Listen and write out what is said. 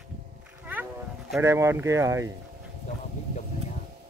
Hả? Phải đem qua bên kia rồi. Cho nó biết chùm này nha.